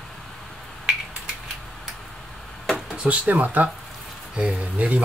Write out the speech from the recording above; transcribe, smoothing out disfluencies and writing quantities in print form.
そしてまた、練ります。